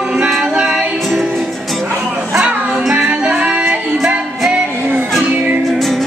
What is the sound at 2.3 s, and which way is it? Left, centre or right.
Music, centre.